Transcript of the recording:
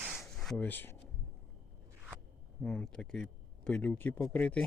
Весь вон такий пилюки покритий.